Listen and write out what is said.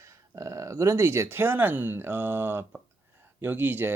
그런데 이제 태어난 여기 이제.